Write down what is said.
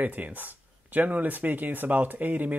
Creatines. Generally speaking, it's about 80